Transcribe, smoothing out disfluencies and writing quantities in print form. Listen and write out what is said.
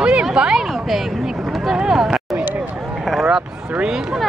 We didn't buy anything. Like, what the hell? We're up 3.